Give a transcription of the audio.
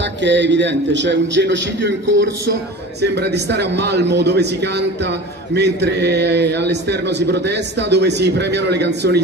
Che è evidente, c'è un genocidio in corso, sembra di stare a Malmo dove si canta mentre all'esterno si protesta, dove si premiano le canzoni.